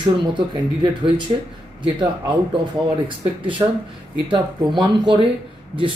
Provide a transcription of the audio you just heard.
মতো ক্যান্ডিডেট হয়েছে, যেটা out of our expectation. এটা প্রমাণ করে যে।